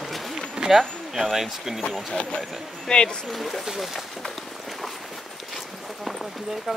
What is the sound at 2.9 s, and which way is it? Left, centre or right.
Speech, left.